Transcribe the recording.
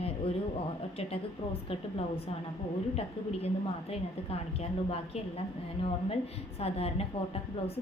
ഒരു ഒറ്റ ടക്ക് cross cut ബ്ലൗസാണ്. അപ്പോൾ ഒരു ടക്ക് പിടിക്കുന്നത് മാത്രമേ ഇതിനകത്ത് കാണിക്കാനുള്ളൂ. ബാക്കിയെല്ലാം നോർമൽ സാധാരണ 4 ടക്ക് ബ്ലൗസ്.